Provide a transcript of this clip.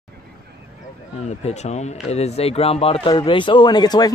And the pitch home. It is a ground ball to third base. Oh, and it gets away from